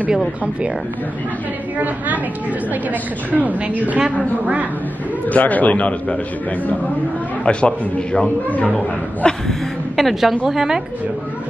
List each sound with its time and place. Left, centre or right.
2.7 s a woman's voice: right
5.3 s a man's voice: left
7.4 s a man's voice: left
9.9 s a woman's voice: centre